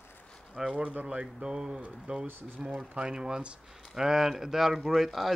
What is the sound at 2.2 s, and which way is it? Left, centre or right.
Speech, right.